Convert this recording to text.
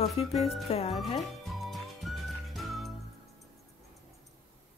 Coffee paste तैयार है।